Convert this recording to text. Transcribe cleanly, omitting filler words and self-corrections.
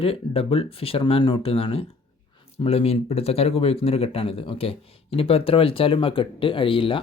Double fisherman not എന്നാണ്. നമ്മൾ മീൻപിടുത്തക്കാരൊക്കെ ഉപയോഗിക്കുന്നൊരു കെട്ടാണിത്. Okay, ഇനിയിപ്പോൾ എത്ര വലിച്ചാലും ആ കെട്ട് അഴിയില്ല.